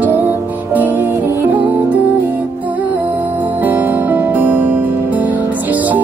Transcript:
길이라도 있나. 사실.